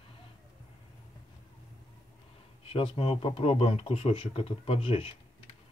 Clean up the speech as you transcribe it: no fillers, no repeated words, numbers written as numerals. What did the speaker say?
Сейчас мы его попробуем, кусочек этот поджечь.